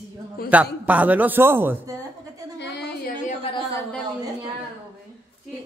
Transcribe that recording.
Tapado de los ojos. Ustedes porque tienen más conocimiento de cada delineado, ve.